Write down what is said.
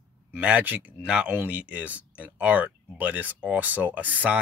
Magic not only is an art, but it's also a science.